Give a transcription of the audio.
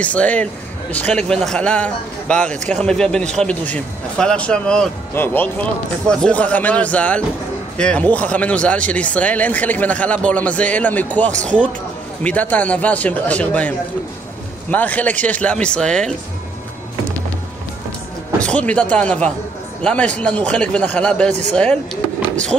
ישראל יש חלק ונחלה בארץ. ככה מביא הבן איש חי בדרושים. נפל עכשיו מאוד. אמרו חכמינו ז"ל, אמרו חכמינו ז"ל שלישראל אין חלק ונחלה בעולם הזה אלא מכוח זכות מידת הענווה אשר בהם. מה החלק שיש לעם ישראל? זכות מידת הענווה. למה יש לנו חלק ונחלה בארץ ישראל? בזכות